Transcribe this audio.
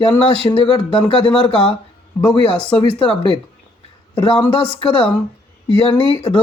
यांना शिंदेगट दणका देणार का? बघूया सविस्तर अपडेट. रामदास कदम यांनी.